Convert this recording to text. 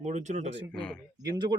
3 ఇంచులు ఉంటుంది. గింజ కూడా.